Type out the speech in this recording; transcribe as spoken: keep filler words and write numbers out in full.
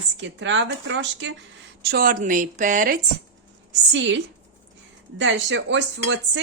Трави трошки, чорний перець, сіль. Далі ось оце.